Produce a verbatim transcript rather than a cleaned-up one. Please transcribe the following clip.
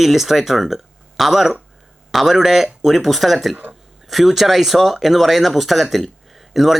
Illustrator ഉണ്ട്. അവർ അവരുടെ ഒരു പുസ്തകത്തിൽ, ഫ്യൂച്ചർ ഐസോ എന്ന് പറയുന്ന പുസ്തകത്തിൽ എന്ന് പറഞ്ഞാൽ.